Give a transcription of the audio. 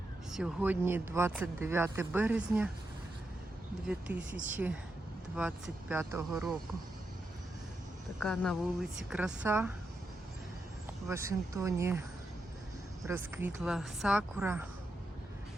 Сьогодні 29 березня 2025 року. Така на вулиці краса. В Вашингтоні розквітла сакура.